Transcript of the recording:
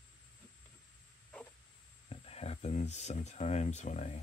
That happens sometimes when I